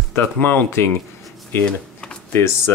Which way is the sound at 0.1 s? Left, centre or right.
Left.